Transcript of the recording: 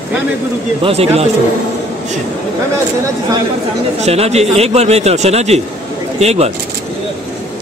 बस एक लास्ट। शहना जी एक बार मेरी तरफ, शहना जी एक बार।